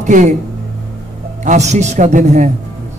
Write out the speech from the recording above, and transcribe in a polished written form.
के आशीष का दिन है।